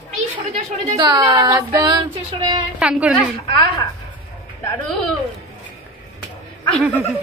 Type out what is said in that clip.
এই সরে যা, সরে যা, সরে যা, দাদা। সরে। টান করে নিবি। আহা, দারুণ।